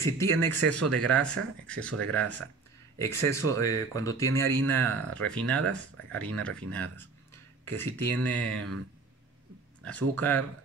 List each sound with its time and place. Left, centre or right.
0.0 s speech: centre
9.8 s speech: centre